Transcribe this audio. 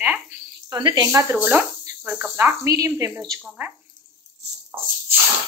இப்போ வந்து தேங்காய் துருவலும் ஒரு கப் தான். மீடியம் ஃப்ளேமில் வச்சுக்கோங்க.